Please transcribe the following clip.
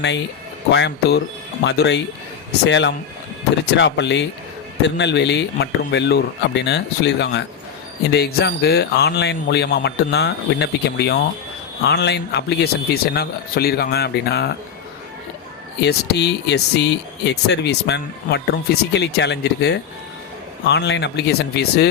சென்னை, கோயம்புத்தூர், மதுரை, சேலம், திருச்சிராப்பள்ளி, திருநெல்வேலி மற்றும் வேலூர் அப்படின்னு சொல்லியிருக்காங்க. இந்த எக்ஸாமுக்கு ஆன்லைன் மூலியமாக மட்டும்தான் விண்ணப்பிக்க முடியும். Online application fees என்ன சொல்லியிருக்காங்க அப்படின்னா, ST, SC, X serviceman மற்றும் ஃபிசிக்கலி சேலஞ்சுக்கு online application fees.